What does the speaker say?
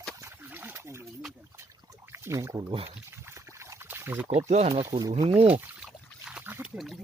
อิหยังขู่หลู นี่สิกบตัว คันว่าขู่หลู คืองู